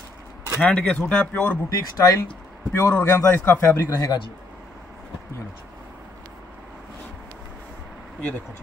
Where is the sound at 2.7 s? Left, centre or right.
Left.